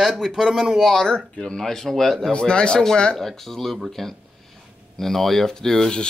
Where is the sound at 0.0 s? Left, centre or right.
Centre.